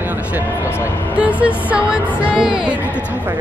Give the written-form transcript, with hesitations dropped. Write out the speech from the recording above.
On the ship, it feels like. This is so insane.